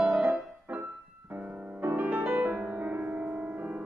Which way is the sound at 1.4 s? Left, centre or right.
Right.